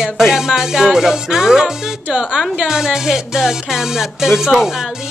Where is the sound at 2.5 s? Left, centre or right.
Centre.